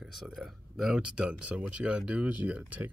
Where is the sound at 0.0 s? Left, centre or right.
Centre.